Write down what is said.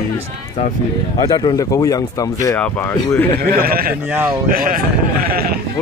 Safi. Acha tuende kwa huyu youngster mzee hapa. Kapteni yao.